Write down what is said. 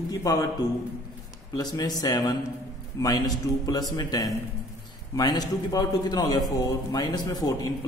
की power 2 plus में 7 minus 2 plus में 10, माइनस 2 की पावर 2 कितना हो गया 4, माइनस में 14।